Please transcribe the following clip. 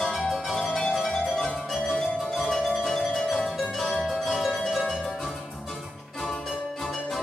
(no speech)